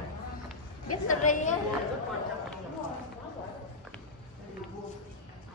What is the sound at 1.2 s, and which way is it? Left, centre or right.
Speech, left.